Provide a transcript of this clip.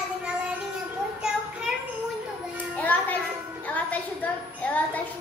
Galerinha, porque eu quero muito ganhar. Ela tá ajudando. Ela tá.